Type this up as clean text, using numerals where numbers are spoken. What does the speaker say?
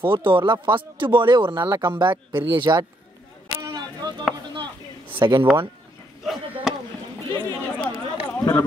Fourth ஓவரில் first பாலே ஒரு நல்ல கம்பேக், பெரிய shot. Second one.